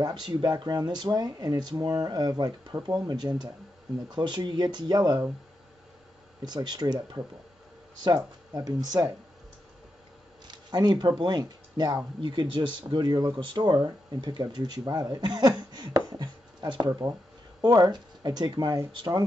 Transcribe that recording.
Wraps you back around this way, and it's more of like purple magenta. And the closer you get to yellow, it's like straight up purple. So, that being said, I need purple ink. Now, you could just go to your local store and pick up Druchii Violet. That's purple. Or I take my strong